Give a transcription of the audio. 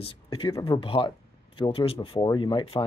If you've ever bought filters before, you might find